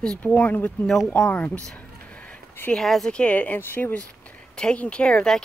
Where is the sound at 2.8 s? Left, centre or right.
Centre.